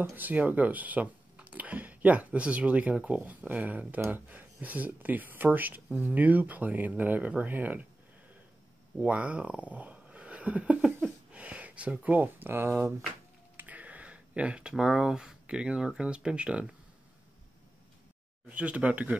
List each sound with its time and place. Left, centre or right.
0.1 s speech: right
9.0 s speech: centre
13.6 s speech: centre
18.5 s speech: centre